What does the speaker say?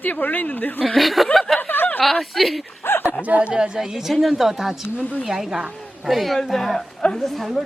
뒤에 벌레 있는데요. 아씨. 2000년도 다 지문둥이 아이가. 그래, 다 이거 살로.